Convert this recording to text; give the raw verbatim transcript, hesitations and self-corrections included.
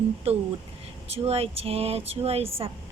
ตูด ช่วยแชร์ช่วยสับ